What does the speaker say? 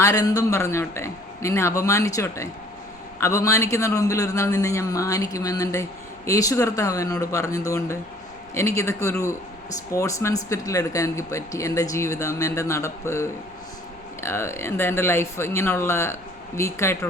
ആരെന്തും പറഞ്ഞോട്ടെ, നിന്നെ അപമാനിച്ചോട്ടെ, അപമാനിക്കുന്ന മുമ്പിൽ ഒരു നാൾ നിന്നെ ഞാൻ മാനിക്കുമെന്നെന്റെ യേശു കർത്താവ് എന്നോട് പറഞ്ഞതുകൊണ്ട് എനിക്കിതൊക്കെ ഒരു സ്പോർട്സ്മാൻ സ്പിരിറ്റിലെടുക്കാൻ എനിക്ക് പറ്റി. എന്റെ ജീവിതം, എന്റെ നടപ്പ്, എന്റെ ലൈഫ്, ഇങ്ങനെയുള്ള വീക്കായിട്ടുള്ള.